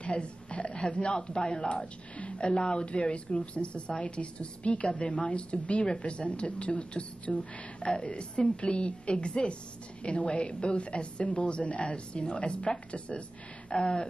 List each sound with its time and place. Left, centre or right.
0.0 s a sound: left
1.0 s a woman's voice: left
13.7 s a woman's voice: left